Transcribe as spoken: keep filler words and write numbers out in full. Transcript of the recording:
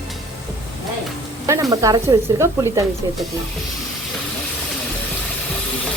நம்ம கரைச்சி வச்சிருக்க புளி தண்ணி சேர்த்துக்கலாம்.